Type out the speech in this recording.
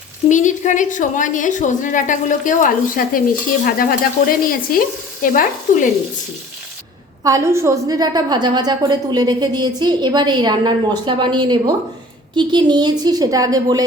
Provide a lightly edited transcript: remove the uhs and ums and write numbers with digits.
Minute খানেক সময় নিয়ে সজনে ডাঁটাগুলোকেও আলুর সাথে মিশিয়ে ভাজা ভাজা করে নিয়েছি। এবার তুলে নিচ্ছি। আলু সজনে ডাঁটা ভাজা ভাজা করে তুলে রেখে দিয়েছি। এবার এই রান্নার মশলা বানিয়ে নেব। কি কি নিয়েছি সেটা আগে বলে।